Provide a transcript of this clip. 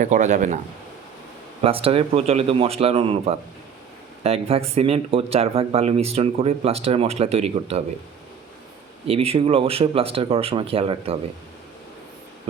করা যাবে না। প্লাস্টারের প্রচলিত মশলার অনুপাত: 1 ভাগ সিমেন্ট ও 4 ভাগ বালু মিশ্রণ করে প্লাস্টারের মশলা তৈরি করতে হবে। এই বিষয়গুলো অবশ্যই প্লাস্টার করার সময় খেয়াল রাখতে হবে।